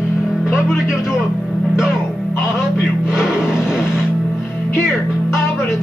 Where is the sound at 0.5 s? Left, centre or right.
Centre.